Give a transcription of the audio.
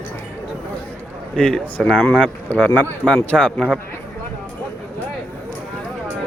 ที่สนามนะครับตลาดนัดบ้านชาตินะครับ